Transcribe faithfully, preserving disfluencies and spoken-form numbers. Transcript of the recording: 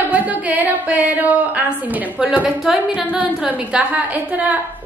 Recuerdo que era, pero... Ah, sí, miren, por lo que estoy mirando dentro de mi caja, esta era